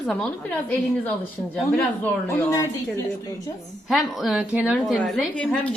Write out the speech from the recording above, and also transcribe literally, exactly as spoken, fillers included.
Ama onu biraz eliniz alışınca Onu- biraz zorluyor. Onu nerede ihtiyaç duyacağız? Hem e, kenarını temizleyip hem.